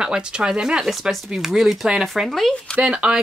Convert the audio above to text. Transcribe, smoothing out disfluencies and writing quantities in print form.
Can't wait to try them out. They're supposed to be really planner friendly. Then I